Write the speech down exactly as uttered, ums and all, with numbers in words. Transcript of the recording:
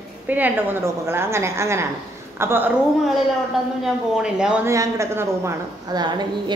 പിന്നെ രണ്ട് മൂന്ന് റൂമുകൾ, അങ്ങനെ അങ്ങനെയാണ്. അപ്പോൾ റൂമുകളിലോട്ടൊന്നും ഞാൻ പോകണില്ല. ഒന്ന് ഞാൻ കിടക്കുന്ന റൂമാണ്, അതാണ് ഈ.